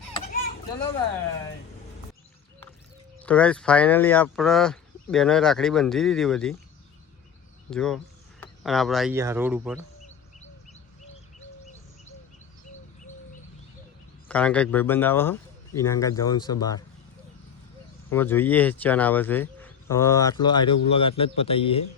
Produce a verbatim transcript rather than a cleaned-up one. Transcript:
ચલો ભાઈ. તો ગાઈસ, ફાઇનલી આપણે બહેનોએ રાખડી બંધી દીધી બધી, જો. અને આપણે આવી ગયા રોડ ઉપર, કારણ કે એક ભાઈબંધ આવે છે, એના અંગાત જવાનું છે બહાર. હવે જોઈએ ચાન આવે છે. હવે આટલો આર્યો બ્લોગ આટલો જ પતાવીએ.